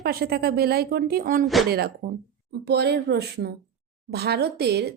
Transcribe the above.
পাশে থাকা বেল আইকনটি অন করে রাখুন। পরের প্রশ্ন, ভারতের